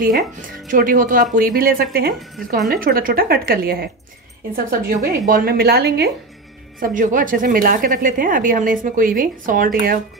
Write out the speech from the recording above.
ली है, छोटी हो तो आप पूरी भी ले सकते हैं, जिसको हमने छोटा छोटा कट कर लिया है। इन सब सब्जियों को एक बॉल में मिला लेंगे। सब्जियों को अच्छे से मिला के रख लेते हैं। अभी हमने इसमें कोई भी सॉल्ट या